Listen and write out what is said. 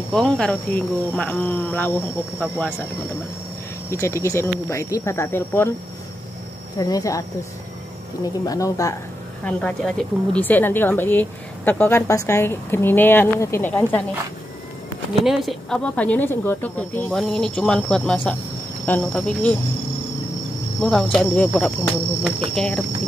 Kong karo dienggo maem lawuh engko buka puasa, teman-teman. Iki jadi ki sik nunggu Mbak Iti, tak telepon. Jarine sik adus. Ini ki Mbak Nong tak anu racik-racik bumbu dhisik, nanti kalau Mbak Iti teko kan pas kae genine anu dadi nek kancane. Genine sik apa banyune sik nggodhog, dadi bumbon ini cuman buat masak anu, tapi iki mbok kang cek duwe ora bumbon-bumbon kayak arep.